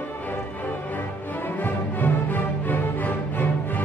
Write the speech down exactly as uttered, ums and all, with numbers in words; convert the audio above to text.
(no speech)